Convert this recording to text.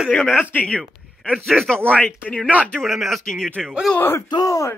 Thing I'm asking you! It's just a light! Can you not do what I'm asking you to? I don't have time!